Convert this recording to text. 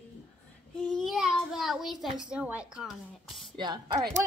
Yeah, but at least I still like comics. Yeah. All right.